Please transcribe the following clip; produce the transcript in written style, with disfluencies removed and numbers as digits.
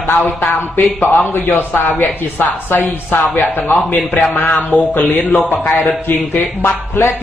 ដោយតាមពេក ព្រះអង្គក៏យកសាវកជាសាក្សី។ សាវកទាំងអស់មានព្រះមហាមោគលាន លោកបកែរិទ្ធជាងគេ បាត់ផ្លែ។